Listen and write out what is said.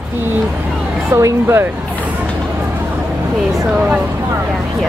The sewing birds. Okay, so yeah, here.